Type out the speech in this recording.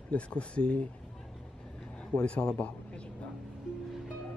Let's go see what it's all about.